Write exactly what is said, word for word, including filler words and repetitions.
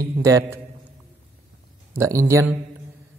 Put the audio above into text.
That the Indian.